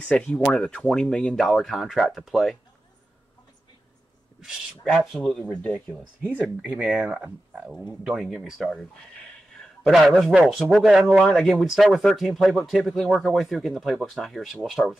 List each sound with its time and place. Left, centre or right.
0.0 s speech: centre
4.9 s speech: centre
5.5 s speech: centre
6.3 s speech: centre
8.2 s speech: centre
9.6 s a sound: centre
10.1 s speech: centre